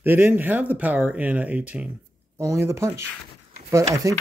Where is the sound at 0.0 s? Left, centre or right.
Centre.